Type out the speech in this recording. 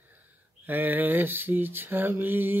ऐसी छवि।